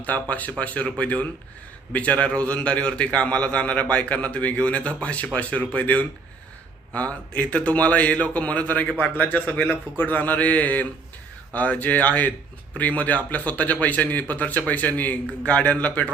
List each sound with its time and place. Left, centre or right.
0.0 s a man's voice: centre